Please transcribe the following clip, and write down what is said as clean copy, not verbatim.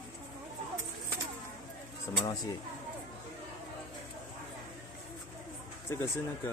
什么东西？这个是那个。